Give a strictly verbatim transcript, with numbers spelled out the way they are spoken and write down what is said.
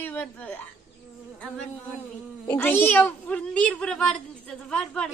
ಅಯ್ಯೋ, ನೀರು ಪೂರ ಬಾರ್ದು ಬಾಡ್ ಬಾಡ್.